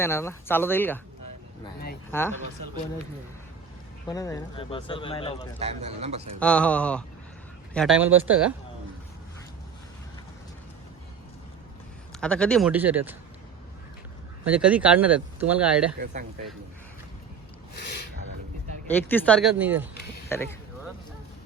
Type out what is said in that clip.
येणार ना? चालवता येईल का? हा, कोणच आहे ना? हा, हो, ह्या टायमाला बसतं का? आता कधी आहे मोठी शर्यत? म्हणजे कधी काढणार आहेत, तुम्हाला काय आयडिया? काय सांगता येत नाही. 31 तारखेत निघेल डायरेक्ट.